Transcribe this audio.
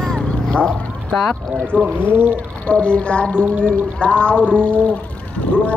ครับ ตัก ช่วงนี้ก็มีการดูดาวดูดวง